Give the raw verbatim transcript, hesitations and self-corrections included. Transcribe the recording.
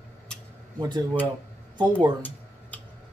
Went to, well, four.